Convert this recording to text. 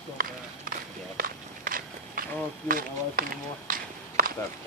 So bad. Yeah. I don't want to do it in my life anymore. That.